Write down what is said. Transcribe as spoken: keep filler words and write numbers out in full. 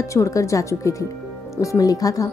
छोड़कर जा चुकी थी। उसमें लिखा था।